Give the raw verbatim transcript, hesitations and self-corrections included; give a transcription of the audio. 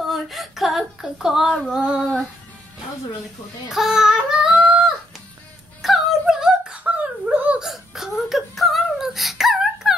Cara, Cara. That was a really cool dance. Cara, Cara, Cara, Cara, Cara, Cara.